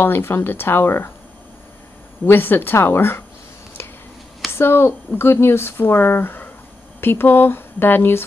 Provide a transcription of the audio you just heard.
Falling from the tower with the tower. So good news for people, bad news.